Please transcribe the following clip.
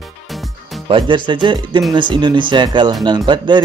Wajar saja timnas Indonesia kalah 0-4 dari